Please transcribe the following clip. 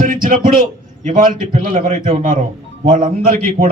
ఆచరించినప్పుడు ఇవాళ పిల్లలు ఎవరైతే ఉన్నారో వాళ్ళందరికీ కూడా.